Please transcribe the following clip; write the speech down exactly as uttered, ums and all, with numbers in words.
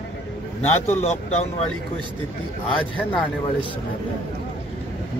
ना तो लॉकडाउन वाली कोई स्थिति आज है, ना आने वाले समय में।